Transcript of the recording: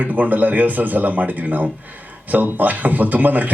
ಇಟ್ಕೊಂಡೆಲ್ಲ rehearsals ಎಲ್ಲ ಮಾಡಿದ್ವಿ ನಾವು. ಸೊ ತುಂಬ.